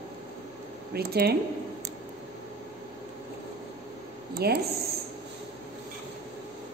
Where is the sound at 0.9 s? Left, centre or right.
Right.